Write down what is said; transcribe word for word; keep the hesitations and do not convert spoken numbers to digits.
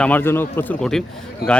আমার জন্য প্রচুর কঠিন। গায়ে।